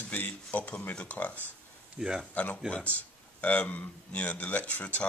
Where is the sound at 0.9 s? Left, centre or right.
Left.